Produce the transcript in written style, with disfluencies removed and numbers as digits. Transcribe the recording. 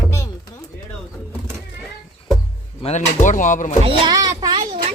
ఇప్పుడు. మరి నీ బోర్డు ఆపరు మరి. అయ్యా తాగి.